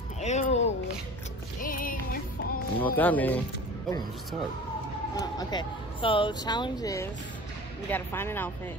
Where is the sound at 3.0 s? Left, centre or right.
Centre.